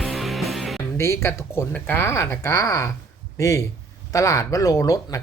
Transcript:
ดีกับทุกคนนะก้านะก้า นี่ ตลาดวโรรสนะ